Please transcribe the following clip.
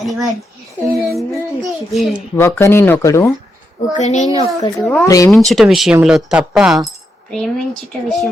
ఒకనినొకడు ఒకనినొకడు ప్రేమించుట విషయంలో తప్ప. ప్రేమించుట విషయం.